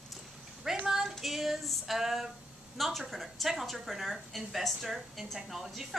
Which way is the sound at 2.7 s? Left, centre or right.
Centre.